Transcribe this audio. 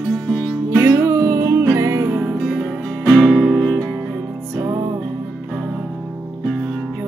You made it, and it's all a part.